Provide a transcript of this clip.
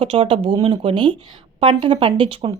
చోట భూమిని కొని పంటను పండించుకుంటారు.